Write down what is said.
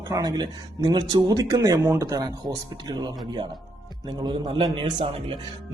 ആണെങ്കിൽ നിങ്ങൾ ചോദിക്കുന്ന എമൗണ്ട് തരാൻ ഹോസ്പിറ്റലുകൾ റെഡിയാണ്. നിങ്ങളൊരു നല്ല നേഴ്സ് ആണെങ്കിൽ.